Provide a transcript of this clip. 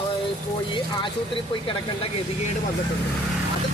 പോയി ആശുപത്രിയിൽ പോയി കിടക്കേണ്ട ഗതികേട് വന്നിട്ടുണ്ട്. അത്.